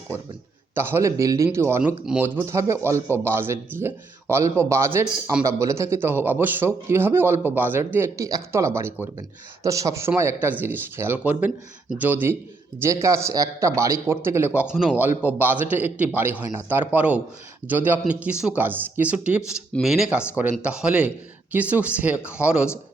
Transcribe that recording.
করবেন, তাহলে বিল্ডিংটি অনেক মজবুত হবে অল্প বাজেট দিয়ে। অল্প বাজেট আমরা বলে থাকি, তো অবশ্য কীভাবে অল্প বাজেট দিয়ে একটি একতলা বাড়ি করবেন? তো সবসময় একটা জিনিস খেয়াল করবেন, যদি যে কাজ একটা বাড়ি করতে গেলে কখনও অল্প বাজেটে একটি বাড়ি হয় না। তারপরেও যদি আপনি কিছু কাজ, কিছু টিপস মেনে কাজ করেন, তাহলে কিছু খরচ।